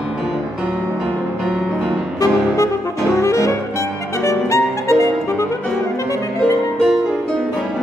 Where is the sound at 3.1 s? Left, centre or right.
Left.